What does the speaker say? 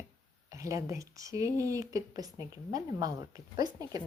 Глядачі, підписники. В мене мало підписників.